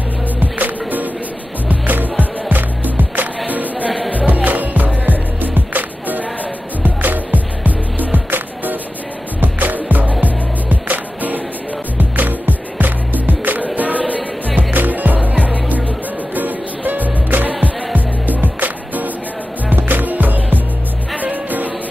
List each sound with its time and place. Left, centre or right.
0.4 s music: right
6.8 s music: right
12.0 s music: right
13.7 s music: right
14.7 s music: right
16.3 s music: right
17.5 s music: right
18.2 s music: right
19.7 s music: right
21.2 s music: right